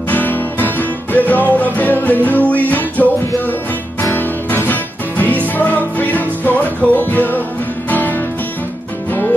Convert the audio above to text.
We're gonna build a new utopia, peace from freedom's cornucopia.